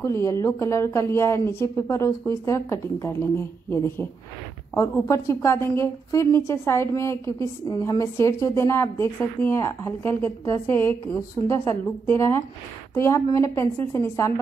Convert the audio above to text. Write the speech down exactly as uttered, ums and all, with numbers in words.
बिल्कुल yellow colour का लिया है नीचे पेपर, और उसको इस तरह कटिंग कर लेंगे, ये देखिए, और ऊपर चिपका देंगे। फिर नीचे साइड में, क्योंकि हमें शेड जो देना है, आप देख सकती हैं हल्के हल्के तरह से एक सुंदर सा लुक दे रहा है। तो यहाँ पे मैंने पेंसिल से निशान।